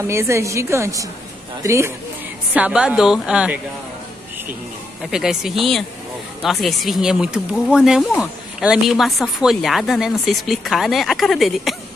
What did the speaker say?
A mesa é gigante. Sábado. Ah. Pegar esfirrinha. Vai pegar esfirrinha? Nossa, a esfirrinha é muito boa, né, amor? Ela é meio massa folhada, né? Não sei explicar, né? A cara dele.